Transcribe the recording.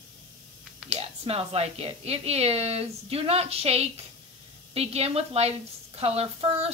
Yeah, it smells like it. It is do not shake. Begin with lightest color first.